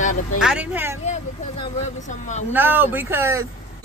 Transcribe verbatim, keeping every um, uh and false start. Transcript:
I didn't have. Yeah, because I'm rubbing some of my No, because.